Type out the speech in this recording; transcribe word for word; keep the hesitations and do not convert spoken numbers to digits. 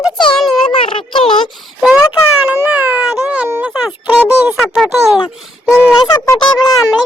ചെയ്യാൻ നിങ്ങൾ മറക്കല്ലേ. നിങ്ങൾ കാണുന്ന ആരും എന്നെ സബ്സ്ക്രൈബ് ചെയ്ത് സപ്പോർട്ട് ചെയ്യില്ല. നിങ്ങൾ സപ്പോർട്ട് ചെയ്യുമ്പോൾ നമ്മൾ.